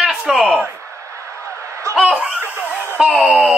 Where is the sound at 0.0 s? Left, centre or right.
Centre.